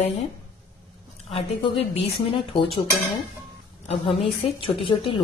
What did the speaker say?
हैं। आटे को भी 20 मिनट हो चुके हैं। अब हमें इसे छोटी छोटी।